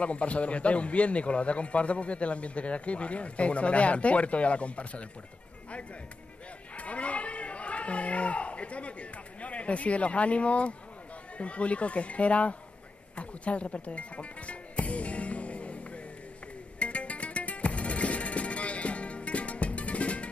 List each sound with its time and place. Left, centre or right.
0.0 s a man's voice: left
6.8 s a sound: left
9.4 s a man's voice: left
16.8 s music: left